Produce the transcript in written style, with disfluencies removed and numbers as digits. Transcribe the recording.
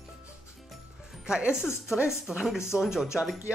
Kaj estis tre stranga sonĝo, ĉar kiam